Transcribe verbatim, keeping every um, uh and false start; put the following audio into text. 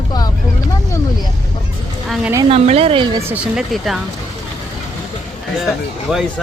Full നനഞ്ഞൊന്നുമില്ല, കുറച്ച്. അങ്ങനെ നമ്മൾ റെയിൽവേ സ്റ്റേഷനിൽ എത്തിട്ടാ.